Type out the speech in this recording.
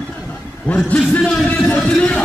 और जिस दिन हमने सोच लिया।